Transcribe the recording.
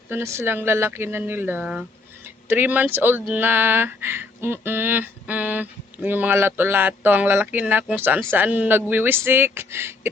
Ito na silang lalaki na nila. 3 months old na. Yung mga lato-lato, ang lalaki na kung saan-saan nagwiwisik.